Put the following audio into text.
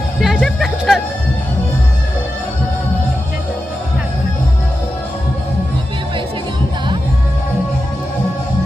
ते असेच करतात. पैसे घेऊन जा.